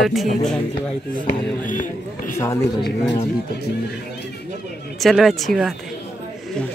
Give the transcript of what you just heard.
ठीक है। साले बन गए हैं अभी तक। चलो अच्छी बात है।